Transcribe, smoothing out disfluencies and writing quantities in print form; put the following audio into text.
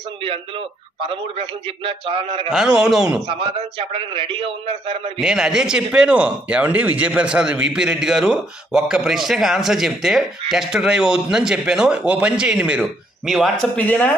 మీరు అందులో 13 ప్రశ్నలు చెప్పినా చాలన్నారు కదా. అవును అవును అవును, సమాధానం చెప్పడానికి రెడీగా ఉన్నారు సార్. మరి నేను అదే చెప్పాను. ఏమండి విజయప్రసాద్ విపి రెడ్డి గారు, ఒక్క ప్రశ్నకు ఆన్సర్ చెప్తే టెస్ట్ డ్రైవ్ అవుతుందని చెప్పాను. ఓ పని చేయండి, మీరు మీ వాట్సాప్ ఇదేనా?